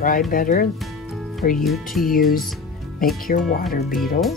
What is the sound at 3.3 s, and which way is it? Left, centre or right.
Speech, left.